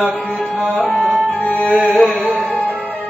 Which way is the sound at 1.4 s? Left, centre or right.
Left.